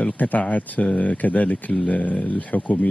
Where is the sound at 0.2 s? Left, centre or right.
Left.